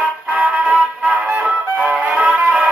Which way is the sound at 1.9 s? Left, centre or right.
Right.